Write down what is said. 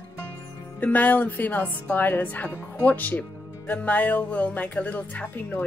The male and female spiders have a courtship. The male will make a little tapping noise.